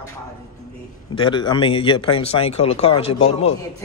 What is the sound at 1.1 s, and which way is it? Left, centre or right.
Speech, centre.